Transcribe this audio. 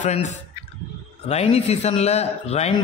Friends, Raini சீசனில் Rhine.